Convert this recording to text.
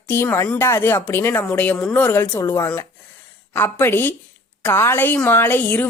சக்தியும் அண்டாது அப்படின்னு நம்முடைய முன்னோர்கள் சொல்லுவாங்க. அப்படி காலை மாலை இரு